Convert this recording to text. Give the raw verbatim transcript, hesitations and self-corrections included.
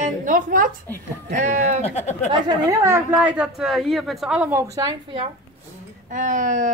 En nog wat. Uh, wij zijn heel erg blij dat we hier met z'n allen mogen zijn voor jou. Uh,